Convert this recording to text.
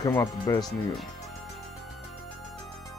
Come out the best in you.